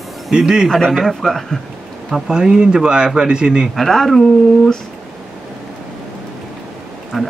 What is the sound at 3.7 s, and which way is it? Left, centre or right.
Speech, centre.